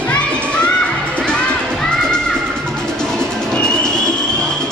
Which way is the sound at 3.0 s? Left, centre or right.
Centre.